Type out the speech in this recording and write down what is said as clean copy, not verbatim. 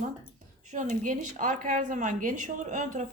Şuranın geniş, arka her zaman geniş olur. Ön tarafı.